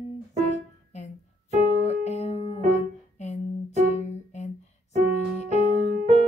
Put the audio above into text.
3 and 4 and 1 and 2 and 3 and 4.